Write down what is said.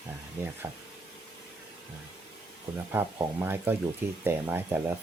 เนี่ยครับ คุณภาพของไม้ก็อยู่ที่แต่ไม้แต่ละ